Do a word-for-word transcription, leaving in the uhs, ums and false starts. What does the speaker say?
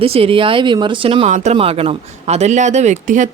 ശരിയായ വിമർശനം മാത്രമാകണം. അതല്ലാതെ വ്യക്തിഹത്യ.